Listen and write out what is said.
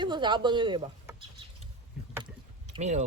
ผู้สาวเบิ่งอยู่นี่บ่ มีเหรอ